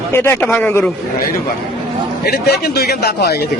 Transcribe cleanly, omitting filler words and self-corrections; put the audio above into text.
এটা একটা ভাঙা গরু। এটা দেখেন দুইখান দাঁত হয়ে গেছে।